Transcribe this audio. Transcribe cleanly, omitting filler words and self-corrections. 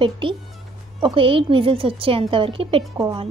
పెట్టి ఒక 8 విజిల్స్ వచ్చేంత వరకు పెట్టుకోవాలి.